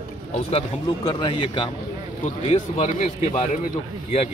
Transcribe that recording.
और उसके बाद हम लोग कर रहे हैं ये काम। तो देश भर में इसके बारे में जो किया गया।